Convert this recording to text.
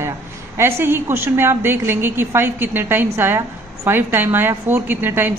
आया। ऐसे ही क्वेश्चन में आप देख लेंगे कि 5 कितने टाइम्स आया, 5 टाइम आया, 4 कितने टाइम्स।